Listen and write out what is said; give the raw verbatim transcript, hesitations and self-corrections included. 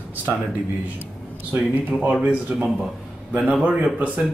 standard deviation. So you need to always remember, whenever you're presenting